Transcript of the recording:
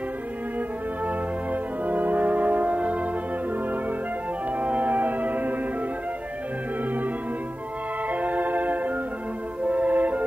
(no speech)